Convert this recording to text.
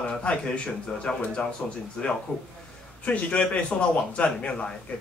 呢，他也可以选择将文章送进资料库，讯息就会被送到网站里面来，给。